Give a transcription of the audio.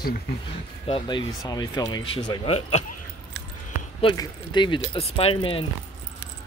That lady saw me filming. She was like, what? Look, David, a Spider-Man.